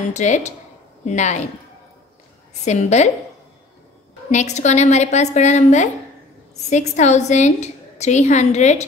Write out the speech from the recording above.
6309 symbol. Next कौन है हमारे पास बड़ा नंबर? 6300।